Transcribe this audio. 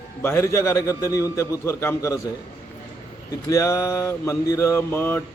बाहेरच्या कार्यकर्त्यांनी येऊन त्या बूथवर काम करायचं आहे. तिथल्या मंदिरं, मठ.